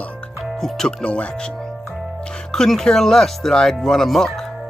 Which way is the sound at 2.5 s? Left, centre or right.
Centre.